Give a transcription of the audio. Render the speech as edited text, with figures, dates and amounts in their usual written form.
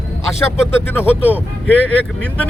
अशा पद्धतीनं होतो, हे एक निंदनीय.